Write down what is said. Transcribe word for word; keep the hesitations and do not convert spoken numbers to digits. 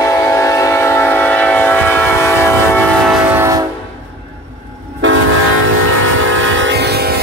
(no speech)